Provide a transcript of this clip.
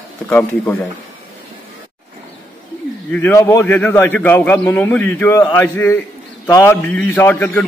तो काम ठीक हो जाएगा। ये जनाब ओस येतन अस गाँव खात मनोमुत, यह अस तार बिजली शॉर्ट सर्किट।